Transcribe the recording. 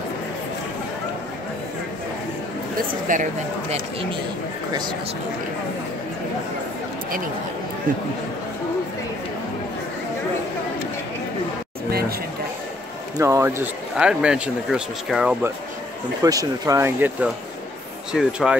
This is better than any Christmas movie. Anyone. Mentioned it. No, I had mentioned the Christmas Carol, but I'm pushing to try and get to see the Tri.